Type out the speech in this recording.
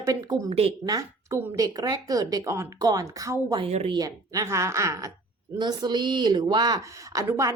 เป็นกลุ่มเด็กนะ กลุ่มเด็กแรกเกิดเด็กอ่อนก่อนเข้าวัยเรียนนะคะเนอร์เซอรี่หรือว่าอนุบาล